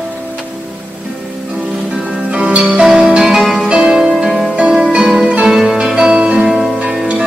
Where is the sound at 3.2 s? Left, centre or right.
Centre.